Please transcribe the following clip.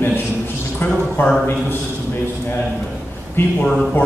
Mentioned, which is a critical part of ecosystem-based management. People are important.